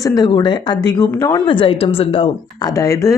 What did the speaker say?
കൂടെ അധികവും non veg items ഉണ്ടാവും. അതായത്